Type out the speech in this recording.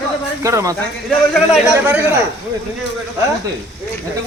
Cadre মাথা? এটা।